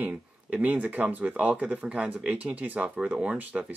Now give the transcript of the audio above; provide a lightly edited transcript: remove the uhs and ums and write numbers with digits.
It means it comes with all different kinds of AT&T software, the orange stuff you